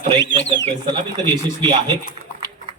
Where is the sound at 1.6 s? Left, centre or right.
Right.